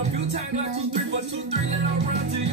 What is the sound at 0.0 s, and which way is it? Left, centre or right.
Music, right.